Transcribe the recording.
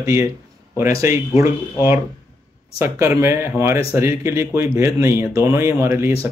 है। और ऐसे ही गुड़ और शक्कर में हमारे शरीर के लिए कोई भेद नहीं है, दोनों ही हमारे लिए।